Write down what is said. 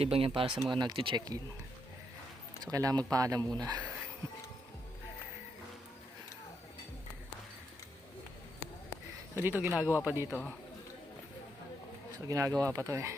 Ibang yan para sa mga nagche-check-in. So kailangan magpaalam muna. So dito ginagawa pa dito. So ginagawa pa to eh.